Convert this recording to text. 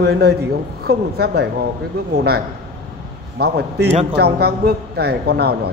Đến đây thì ông không được phép đẩy vào cái bước 1 này, mà ông phải tìm trong các bước này con nào nhỏ.